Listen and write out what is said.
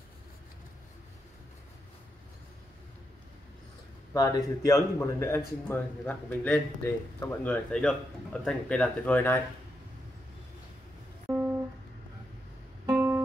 Và để thử tiếng thì một lần nữa em xin mời người bạn của mình lên để cho mọi người thấy được âm thanh của cây đàn tuyệt vời này.